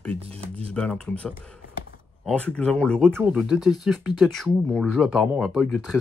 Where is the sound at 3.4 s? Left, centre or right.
Centre.